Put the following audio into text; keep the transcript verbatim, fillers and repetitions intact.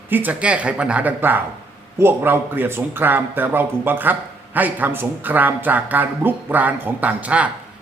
ที่จะแก้ไขปัญหาดังกล่าว พวกเราเกลียดสงครามแต่เราถูกบังคับให้ทำสงครามจากการรุกรานของต่างชาติ